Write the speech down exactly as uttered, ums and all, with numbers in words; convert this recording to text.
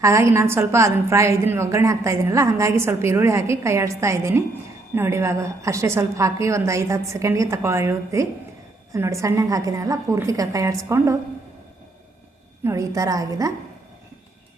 ಹಾಗಾಗಿ ನಾನು ಸ್ವಲ್ಪ ಅದನ್ನು ಫ್ರೈ ಇದನ್ನು ಒಗ್ಗರಣೆ ಹಾಕ್ತಾ ಇದ್ದೀನಲ್ಲ, ಹಾಗಾಗಿ ಸ್ವಲ್ಪ ಈರುಳ್ಳಿ ಹಾಕಿ ಕೈ ಆಡಿಸ್ತಾ ಇದ್ದೀನಿ. ನೋಡಿ, ಇವಾಗ ಅಷ್ಟೇ ಸ್ವಲ್ಪ ಹಾಕಿ ಒಂದು ಐದು ಹತ್ತು ಸೆಕೆಂಡ್ಗೆ ತಗೊಳ್ತಿ. ನೋಡಿ, ಸಣ್ಣಗೆ ಹಾಕಿದ್ದೀನಲ್ಲ, ಪೂರ್ತಿ ಕೈ ಆಡಿಸ್ಕೊಂಡು ನೋಡಿ ಈ ಥರ ಆಗಿದೆ.